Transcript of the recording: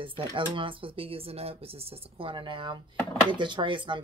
That other one I'm supposed to be using up, which is just a corner now. I think the tray is going to